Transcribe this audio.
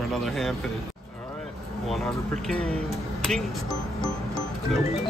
Another hand pay. All right, 100 per king. King. Nope.